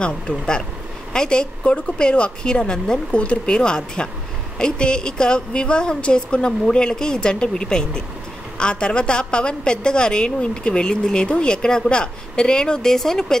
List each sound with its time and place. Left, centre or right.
0.0 s a woman's voice: centre